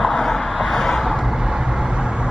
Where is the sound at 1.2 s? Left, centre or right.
Centre.